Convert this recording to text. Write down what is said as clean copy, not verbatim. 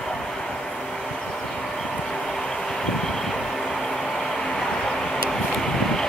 (no speech)